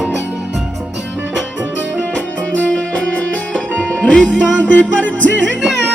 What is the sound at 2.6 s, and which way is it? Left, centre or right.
Music, left.